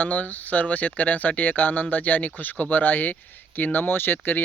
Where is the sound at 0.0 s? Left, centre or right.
Left.